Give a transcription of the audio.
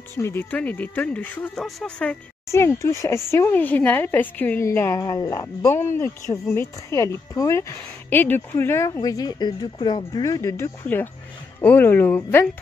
Qui met des tonnes et des tonnes de choses dans son sac. Il y a une touche assez originale parce que la bande que vous mettrez à l'épaule est de couleur, vous voyez, de couleur bleue, de deux couleurs. Oh lolo,